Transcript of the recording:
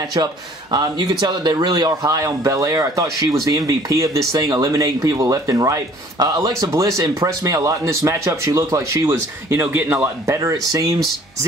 Matchup. You can tell that they really are high on Belair. I thought she was the MVP of this thing, eliminating people left and right. Alexa Bliss impressed me a lot in this matchup. She looked like she was, you know, getting a lot better, it seems.